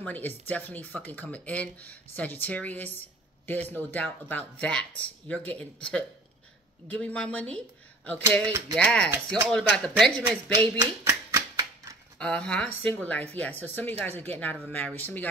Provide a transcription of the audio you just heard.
Money is definitely fucking coming in. Sagittarius, there's no doubt about that. You're getting, give me my money. Okay, yes. You're all about the Benjamins, baby. Uh-huh. Single life, yeah. So some of you guys are getting out of a marriage. Some of you guys